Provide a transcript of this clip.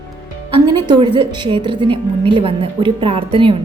അങ്ങനെ തൊഴുത് ക്ഷേത്രത്തിന് മുന്നിൽ വന്ന് ഒരു പ്രാർത്ഥനയുണ്ട്.